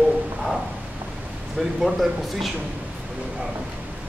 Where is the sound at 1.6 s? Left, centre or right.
Centre.